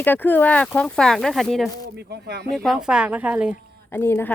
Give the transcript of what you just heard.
ก็คือว่าของฝากนะคะนี่เด้อ โอ้มีของฝาก มีของฝากนะคะเลย อันนี้นะคะ